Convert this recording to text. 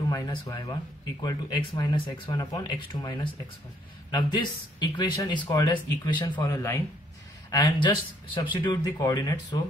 Minus y1 equal to x minus x1 upon x2 minus x1. Now this equation is called as equation for a line, and just substitute the coordinates. So